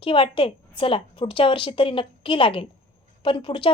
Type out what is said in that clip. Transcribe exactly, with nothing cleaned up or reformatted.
की वाटते, चला पुढच्या वर्षी तरी नक्की लागेल. पण पुढच्या.